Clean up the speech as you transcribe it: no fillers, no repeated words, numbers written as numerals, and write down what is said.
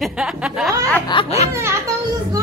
What? Wait a minute, I thought we was going.